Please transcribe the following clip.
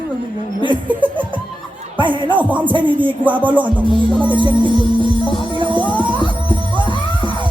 ไปให้เราหอมใช่ดีๆกูว่าบอลลอนตรงนี้แล้วมันจะเชียงกินหอมอีกแล้วโอ๊ยโอ๊ย